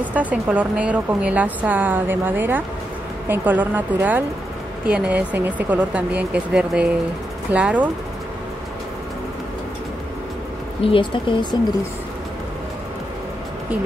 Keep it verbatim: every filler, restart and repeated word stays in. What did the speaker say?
Estas en color negro con el asa de madera, en color natural. Tienes en este color también que es verde claro. Y esta que es en gris. Y